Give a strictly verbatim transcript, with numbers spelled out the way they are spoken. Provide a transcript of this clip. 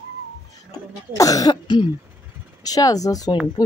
Сейчас засунем. Пусть.